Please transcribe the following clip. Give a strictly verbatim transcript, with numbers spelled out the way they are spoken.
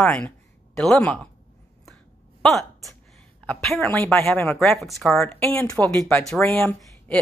Dilemma. But apparently by having a graphics card and twelve gigabytes RAM, it